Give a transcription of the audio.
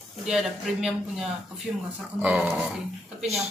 Dia ada premium punya perfume kah, saya pun tidak pasti. Tapi ini yang